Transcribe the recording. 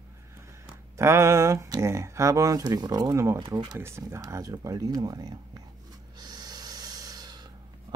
다음, 4번 조립으로 넘어가도록 하겠습니다. 아주 빨리 넘어가네요. 예.